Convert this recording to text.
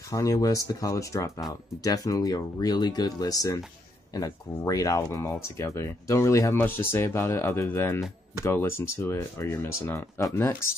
Kanye West, The College Dropout. Definitely a really good listen and a great album altogether. Don't really have much to say about it other than go listen to it or you're missing out. Up next,